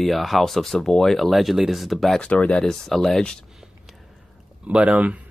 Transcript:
House of Savoy. Allegedly, this is the backstory that is alleged. But